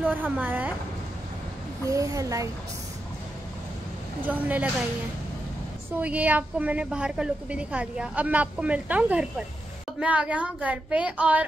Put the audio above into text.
Floor हमारा है। ये है लाइट्स जो हमने लगाई हैं। सो ये आपको मैंने बाहर का लुक भी दिखा दिया। अब मैं आपको मिलता हूँ घर पर। अब मैं आ गया हूँ घर पे और।